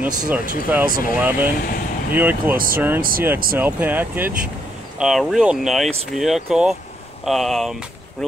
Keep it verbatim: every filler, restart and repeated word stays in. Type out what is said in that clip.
This is our two thousand eleven Buick Lucerne C X L package. Uh, real nice vehicle. Um,